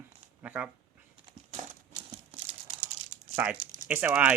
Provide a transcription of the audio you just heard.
นะครับ สาย SLI.